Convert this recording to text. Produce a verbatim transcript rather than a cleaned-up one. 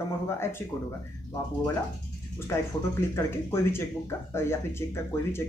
Number होगा, I F S C code होगा, तो आप वो वाला उसका एक फ़ोटो क्लिक करके कोई भी चेकबुक का या फिर चेक का कोई भी चेक।